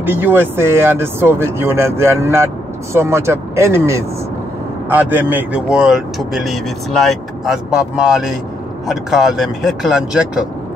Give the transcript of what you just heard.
The USA and the Soviet Union, they are not so much of enemies as they make the world to believe. It's like, as Bob Marley had called them, Heckle and Jeckle.